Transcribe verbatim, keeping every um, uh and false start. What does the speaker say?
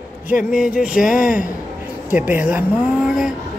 Je me disais, che bell'amore.